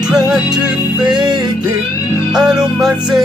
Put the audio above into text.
Try to fake it. I don't mind saying.